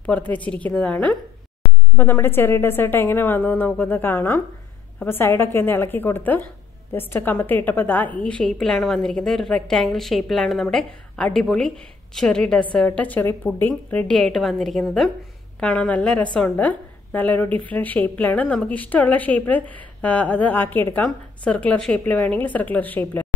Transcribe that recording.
പുറത്ത് വെച്ചിരിക്കുന്നതാണ്. അപ്പോൾ നമ്മുടെ ചെറി ഡെസേർട്ട് എങ്ങനെ വന്നു എന്ന് നമുക്കൊന്ന് കാണാം. അപ്പോൾ സൈഡൊക്കെ ഒന്ന് ഇളക്കി കൊടുത്ത് ജസ്റ്റ് കമത്തി ഇട്ടപ്പോൾ ദാ ഈ ഷേപ്പിലാണ് വന്നിരിക്കുന്നത്. ഒരു റെക്റ്റാങ്കിൾ ഷേപ്പിലാണ് നമ്മുടെ അടിപൊളി cherry dessert, cherry pudding ready ആയിട്ട് വന്നിരിക്കുന്നത്. കാണാൻ നല്ല രസമുണ്ട്. നല്ലൊരു ഡിഫറെൻറ്റ് ഷേപ്പിലാണ്. നമുക്ക് ഇഷ്ടമുള്ള ഷേപ്പിൽ അത് ആക്കിയെടുക്കാം. സർക്കുലർ ഷേപ്പിൽ വേണമെങ്കിൽ സർക്കുലർ ഷേപ്പിൽ.